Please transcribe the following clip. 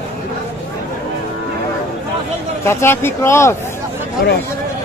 চাচা কি cross? Cross.